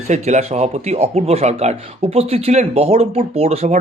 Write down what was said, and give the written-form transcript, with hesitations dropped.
জেলা সভাপতি অপূর্ব সরকার। উপস্থিত ছিলেন বহরমপুর পৌরসভার।